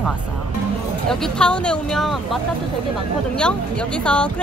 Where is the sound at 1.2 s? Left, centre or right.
Centre.